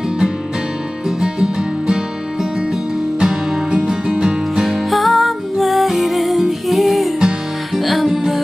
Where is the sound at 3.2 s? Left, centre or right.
Centre.